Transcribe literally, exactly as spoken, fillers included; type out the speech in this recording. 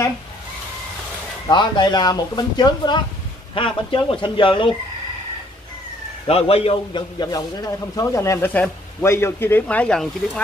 Đó, đây là một cái bánh trớn của nó ha, bánh trớn màu xanh vàng luôn. Rồi quay vô vòng vòng vòng cái thông số cho anh em để xem, quay vô chi tiết máy gần chi tiết máy.